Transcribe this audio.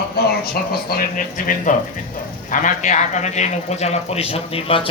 সকল সর্বস্তরের নেতৃবৃন্দ আমাকে আগামী দিন উপজেলা পরিষদ নির্বাচন।